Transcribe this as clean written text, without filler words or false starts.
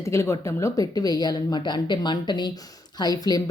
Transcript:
జంతికల గొట్టంలో పెట్టి వేయాలన్నమాట. అంటే మంటని హై ఫ్లేమ్.